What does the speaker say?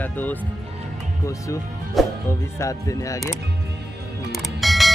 दोस्त कोसू वो भी साथ देने आगे।